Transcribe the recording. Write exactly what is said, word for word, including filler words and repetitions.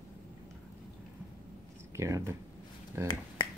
Get out the, the.